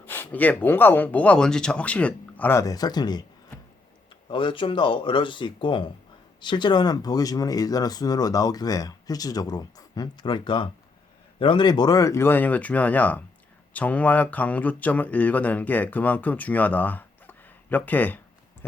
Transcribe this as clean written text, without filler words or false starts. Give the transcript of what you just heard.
이게 뭔가 뭐가 뭔지 확실히 알아야 돼. certainly. 좀 더 어려워질 수 있고 실제로는 보기 지문이 이 단어 순으로 나오기도 해. 실질적으로. 응? 그러니까 여러분들이 뭐를 읽어내는 게 중요하냐? 정말 강조점을 읽어내는 게 그만큼 중요하다. 이렇게.